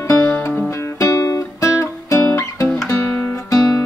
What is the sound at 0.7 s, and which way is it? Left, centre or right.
Music, left.